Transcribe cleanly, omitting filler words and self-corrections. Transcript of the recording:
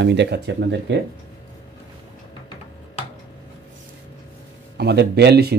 আমি দেখাচ্ছি আপনাদেরকে। আমাদের 42।